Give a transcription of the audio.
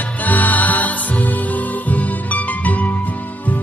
Casu.